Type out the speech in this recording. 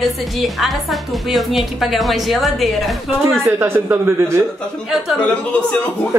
Eu sou de Araçatuba e eu vim aqui pra ganhar uma geladeira. Vamos lá. Que você tá achando que tá no BBB? Tá achando Eu tô no do Luciano Huck.